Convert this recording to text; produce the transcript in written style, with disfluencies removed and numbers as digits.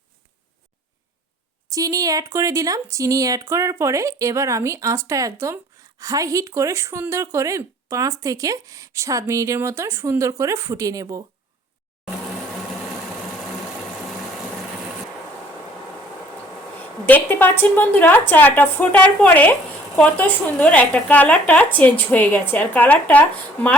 চিনি অ্যাড করে দিলাম। চিনি অ্যাড করার পরে এবার আমি আঁচটা একদম হাই হিট করে সুন্দর করে 5 থেকে 7 মিনিটের মতন সুন্দর করে ফুটিয়ে নেব। দেখতে পাচ্ছেন বন্ধুরা, চাটা ফোটার পরে কত সুন্দর একটা কালারটা চেঞ্জ হয়ে গেছে। আর কালারটা।